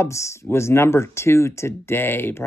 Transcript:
Was number 2 today.